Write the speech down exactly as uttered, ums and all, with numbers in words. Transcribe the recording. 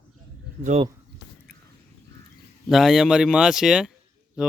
જો, અહીંયા મારી માં છે. જો.